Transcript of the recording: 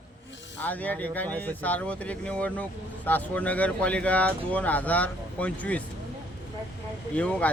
आज या ठिकाणी सार्वत्रिक निवडणूक सासवड नगरपालिका 2025 येऊ.